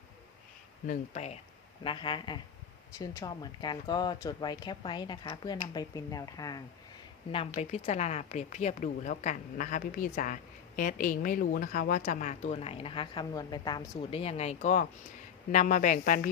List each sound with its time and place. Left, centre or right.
0.9 s speech: left